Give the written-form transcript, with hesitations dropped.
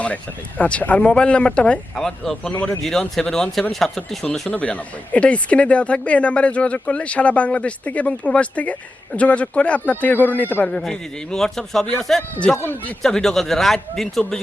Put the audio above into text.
আমার একসাথে। আচ্ছা, আর মোবাইল নাম্বারটা ভাই? আমার ফোন নম্বর 01717670092। এটা স্ক্রিনে দেওয়া থাকবে, এই নাম্বারে যোগাযোগ করলে সারা বাংলাদেশ থেকে এবং প্রবাস থেকে যোগাযোগ করে আপনার থেকে গরু নিতে পারবে ভাই। জি জি জি, ইমো হোয়াটসঅ্যাপ সবই আছে, যখন ইচ্ছা ভিডিও কল, রাত দিন 24।